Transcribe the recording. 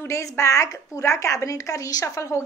2 days back पूरा cabinet का reshuffle हो।